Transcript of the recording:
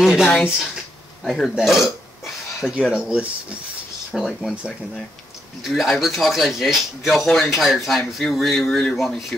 You guys, I heard that. It's like you had a lisp for like 1 second there. Dude, I will talk like this the whole entire time if you really, really want me to.